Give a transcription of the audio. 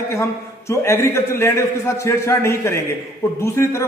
कि हम जो एग्रीकल्चर लैंड है उसके साथ छेड़छाड़ नहीं करेंगे, और दूसरी तरफ।